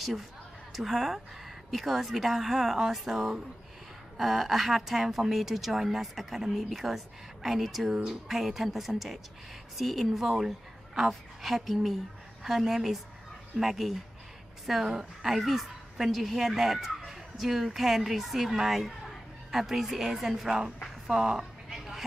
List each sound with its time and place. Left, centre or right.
0.0 s a man's voice: centre
14.9 s speech: centre
15.3 s speech: centre
21.1 s a sound: centre